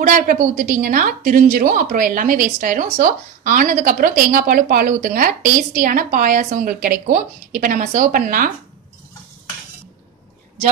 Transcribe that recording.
சூடாக இருக்கிறப்ப ஊற்றிட்டிங்கன்னா திரிஞ்சிரும், அப்புறம் எல்லாமே வேஸ்ட் ஆயிரும். ஸோ ஆனதுக்கப்புறம் தேங்காய் பாலும் பாலும் ஊற்றுங்க. டேஸ்டியான பாயாசம் உங்களுக்கு கிடைக்கும். இப்போ நம்ம சர்வ் பண்ணலாம்.